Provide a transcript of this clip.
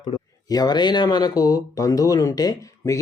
ఎవరైనా మనకు బంధువులుంటే.